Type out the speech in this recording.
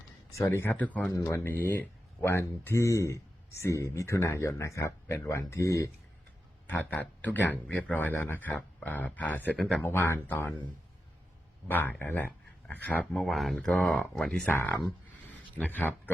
สวัสดีครับทุกคนวันนี้วันที่ 4 มิถุนายนนะครับ เป็นวันที่ ผ่าตัดทุกอย่างเรียบร้อยแล้วนะครับผ่าเสร็จตั้งแต่เมื่อวานตอน บ่ายแล้วแหละนะครับ เมื่อวานก็วันที่ 3 นะครับ